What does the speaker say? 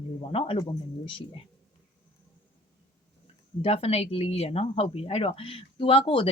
မျိုးပေါ့နော်အဲ့လိုပုံစံမျိုးရှိတယ်။ Definitely တဲ့နော်ဟုတ်ပြီအဲ့တော့ သူကကိုယ့်ကို